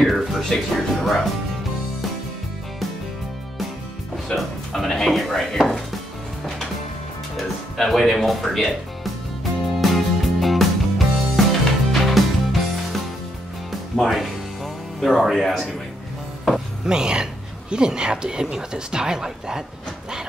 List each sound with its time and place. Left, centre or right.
0.0 s music: centre
0.7 s speech: centre
4.4 s speech: centre
7.3 s music: centre
14.0 s speech: centre
16.8 s speech: centre